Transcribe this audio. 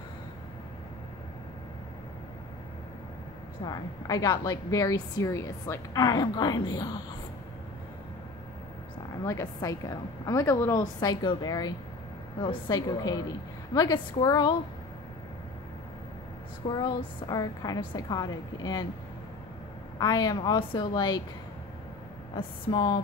Sorry, I got like very serious, like I am going to be off. Sorry, I'm like a psycho. I'm like a little psycho berry. A little psycho Katie. I'm like a squirrel. Squirrels are kind of psychotic, and I am also like a small